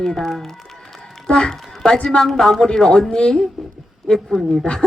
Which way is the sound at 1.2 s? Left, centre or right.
Centre.